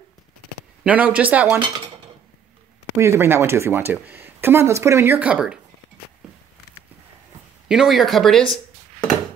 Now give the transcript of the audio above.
No, no, just that one. Well, you can bring that one too if you want to. Come on, let's put him in your cupboard. You know where your cupboard is?